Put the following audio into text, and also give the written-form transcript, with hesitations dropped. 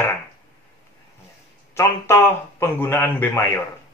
Contoh penggunaan B mayor.